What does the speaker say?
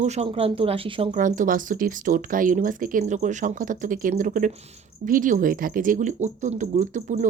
সংক্রান্ত, রাশি সংক্রান্ত, বাস্তু টিপস, টোটকা, ইউনিভার্সকে কেন্দ্র করে, সংখ্যাতত্ত্বকে কেন্দ্র করে ভিডিও হয়ে থাকে, যেগুলি অত্যন্ত গুরুত্বপূর্ণ।